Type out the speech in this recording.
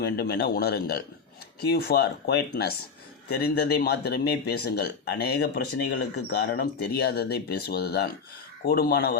வேண்டும் என உணருங்கள். Q for quietness. தெரிந்ததை மாத்திரமே பேசுங்கள். அநேக பிரச்சனைகளுக்கு காரணம் தெரியாததை பேசுவதுதான். கூடுமான.